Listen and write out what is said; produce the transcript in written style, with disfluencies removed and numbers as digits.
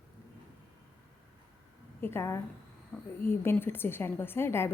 ఇక ఈ బెనిఫిట్స్ విషయానికి వస్తే.